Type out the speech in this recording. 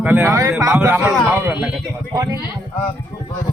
তাহলে আমার মাও রান্না করতে পারে। অনেক ভালো।